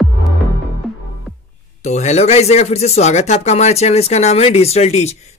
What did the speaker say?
तो hello guys, एक फिर से स्वागत है आपका हमारे चैनल, इसका नाम है डिजिटल टीच।